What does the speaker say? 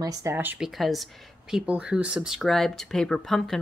My stash because people who subscribe to Paper Pumpkin